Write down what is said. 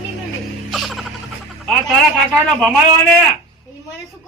આ તારા કાકાને ભમાયો ને. મને શું?